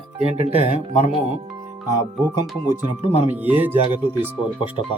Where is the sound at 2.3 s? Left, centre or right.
Centre.